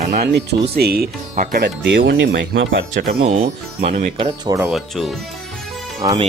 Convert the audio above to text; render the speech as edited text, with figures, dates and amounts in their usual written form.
జనాన్ని చూసి అక్కడ దేవుణ్ణి మహిమపరచటము మనం ఇక్కడ చూడవచ్చు. ఆమె.